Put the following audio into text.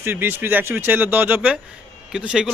Piece, 20 piece, 100 piece চাইলে দেওয়া যাবে, কিন্তু সেইগুলো।